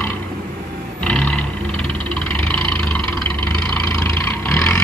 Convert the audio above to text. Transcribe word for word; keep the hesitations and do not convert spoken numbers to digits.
(no speech)